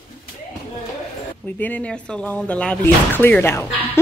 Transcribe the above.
We've been in there so long, the lobby is cleared out.